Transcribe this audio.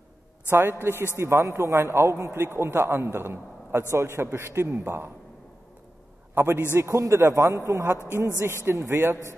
Zeitlich ist die Wandlung ein Augenblick unter anderen, als solcher bestimmbar. Aber die Sekunde der Wandlung hat in sich den Wert